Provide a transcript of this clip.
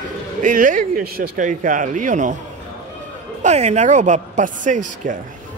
E lei riesce a scaricarli, io no. Ma è una roba pazzesca.